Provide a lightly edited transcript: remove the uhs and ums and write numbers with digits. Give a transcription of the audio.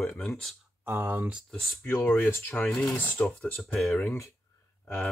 Equipment and the spurious Chinese stuff that's appearing.